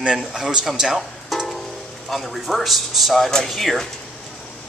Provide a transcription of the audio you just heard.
And then a hose comes out. On the reverse side right here,